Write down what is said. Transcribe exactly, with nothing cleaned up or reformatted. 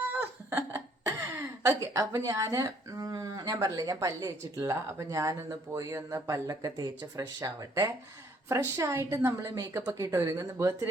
Okay, അപ്പം ഞാൻ ഞാൻ പറഞ്ഞില്ലേ, ഞാൻ പല്ല് തേച്ചിട്ടില്ല. അപ്പം ഞാനൊന്ന് പോയി ഒന്ന് പല്ലൊക്കെ തേച്ച് ഫ്രഷ് ആവട്ടെ. ഫ്രഷ് ആയിട്ട് നമ്മൾ മേക്കപ്പ് ഒക്കെ ഇട്ട് ഒരുങ്ങുന്ന ബർത്ത്ഡേ.